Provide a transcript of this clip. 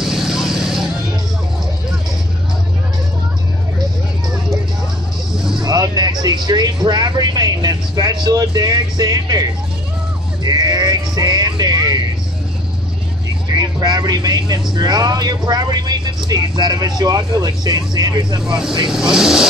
Up next, Extreme Property Maintenance Specialist Derek Sanders. Derek Sanders. Extreme Property Maintenance for all your property maintenance needs out of Mishawaka. Look Shane Sanders up on Facebook.